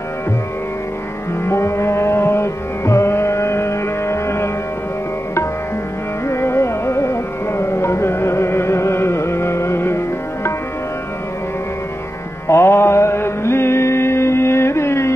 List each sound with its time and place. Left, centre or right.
1.4 s music: left
6.2 s music: left
12.4 s music: left